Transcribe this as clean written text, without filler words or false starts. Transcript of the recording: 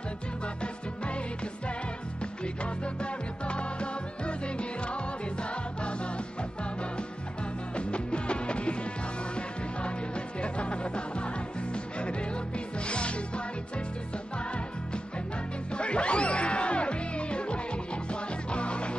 Do my best to make a stand, because the very thought of losing it all is a bummer, bummer, bummer. Come on everybody, let's get on with our lives. A little peace and love is what it takes to survive, and nothing's gonna rearrange what's wrong.